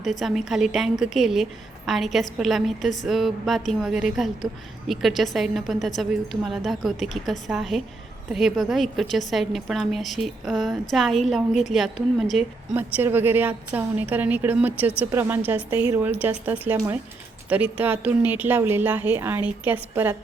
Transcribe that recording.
तेच आम्ही खाली टँक केली आणि कॅस्परला आम्ही इथंच बाथिंग वगैरे घालतो. इकडच्या साईडनं पण त्याचा व्ह्यू तुम्हाला दाखवते की कसा आहे. तर हे बघा, इकडच्या साईडने पण आम्ही अशी जाळी लावून घेतली आतून, म्हणजे मच्छर वगैरे आत जाऊ नये, कारण इकडं मच्छरचं प्रमाण जास्त आहे, हिरवळ जास्त असल्यामुळे. तर इथं आतून नेट लावलेलं आहे आणि कॅस्पर आता.